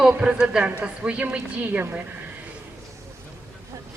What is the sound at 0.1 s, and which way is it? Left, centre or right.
A woman's voice, centre.